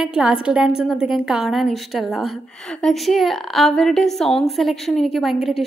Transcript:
Classical ഡാൻസൊന്നും അധികം കാണാൻ ഇഷ്ടമല്ല. പക്ഷേ അവരുടെ സോങ് സെലക്ഷൻ എനിക്ക് ഭയങ്കരമായിട്ട്.